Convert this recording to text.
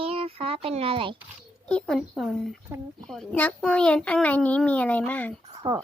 นะคะเป็นอะไร ที่อุ่น คน ๆนักตู้เย็นข้างในนี้มีอะไรบ้าง ขอ